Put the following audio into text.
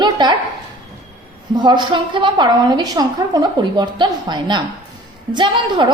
মৌলটার ভর সংখ্যা বা পারমাণবিক সংখ্যার কোনো পরিবর্তন হয় না। যেমন ধরো,